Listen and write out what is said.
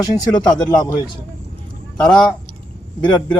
ছিল তাদের লাভ হয়েছে, তারা বিরাট বিরাট।